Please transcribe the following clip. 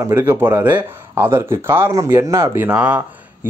எடுக்க போகிறாரு. அதற்கு காரணம் என்ன அப்படின்னா,